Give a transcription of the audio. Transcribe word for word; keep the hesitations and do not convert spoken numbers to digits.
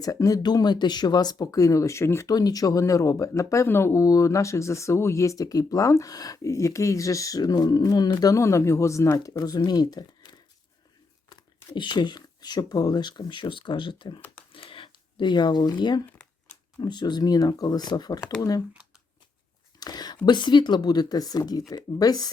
Не думайте, що вас покинули, що ніхто нічого не робить. Напевно, у наших З С У є такий план, який же ж, ну, ну не дано нам його знати, розумієте? І ще що по Олешкам, що скажете? Диявол є. Ось зміна колеса фортуни. Без світла будете сидіти, без.